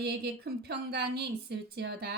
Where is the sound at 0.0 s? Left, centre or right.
Right.